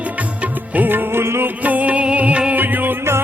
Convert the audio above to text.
పువ్వులు పూయునా.